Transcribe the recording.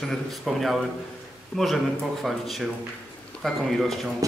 Wspomniały, możemy pochwalić się taką ilością.